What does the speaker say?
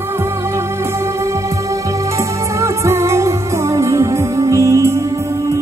走在花影里。